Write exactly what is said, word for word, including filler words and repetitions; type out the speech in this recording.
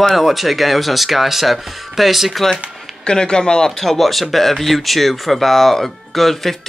Why not watch it again? It was on Sky, so basically, gonna grab my laptop, watch a bit of YouTube for about a good fifteen.